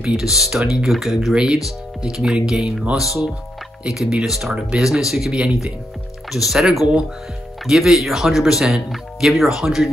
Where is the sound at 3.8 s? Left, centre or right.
Centre.